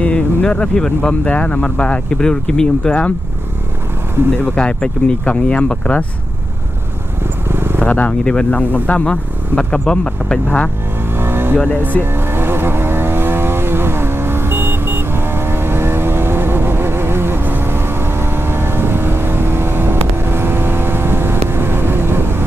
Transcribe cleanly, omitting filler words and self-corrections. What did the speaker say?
Menurut rapi ban bom da namar ba kibriu kimi um tu am. Ne bakai pe kim ni kong yam bakras. Kadang ini ban lang kom tam bat ka bom bat ka pet ba. Yo le si.